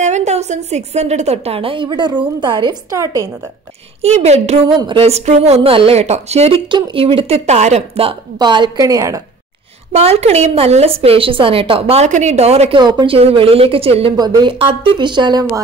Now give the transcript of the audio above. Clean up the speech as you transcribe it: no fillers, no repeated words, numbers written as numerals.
7600 തൊട്ടാണ് ഇവിടെ room tariff start ചെയ്യുന്നത്. ഈ ബെഡ്റൂമും റെസ്റ്റ് റൂമും ഒന്നും അല്ല കേട്ടോ, ശരിക്കും ഇവിടുത്തെ താരം ദാ ബാൽക്കണിയാണ്. ബാൽക്കണിയും നല്ല സ്പേഷ്യസ് ആണ് കേട്ടോ. ബാൽക്കണി ഡോറൊക്കെ ഓപ്പൺ ചെയ്ത് വെളിയിലേക്ക് ചെല്ലുമ്പോൾ ദേ അതിവിശാലമായ